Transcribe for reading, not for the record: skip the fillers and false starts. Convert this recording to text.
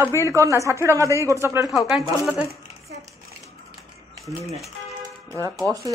Bill କରନା, 60 ଟଙ୍କା ଦେଇ ଗୋଟେ ଚକୋଲେଟ୍ ଖାଉ। କାହିଁ ଖୋଲିଲ? କଷ୍ଟ।